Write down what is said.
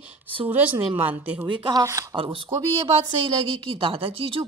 सूरज ने मानते हुए कहा। और उसको भी ये बात सही लगी कि दादाजी जो